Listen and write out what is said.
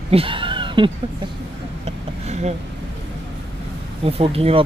Um foguinho no